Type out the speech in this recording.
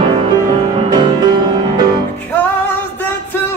It comes down to.